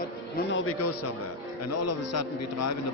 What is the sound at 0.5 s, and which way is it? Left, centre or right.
Speech, left.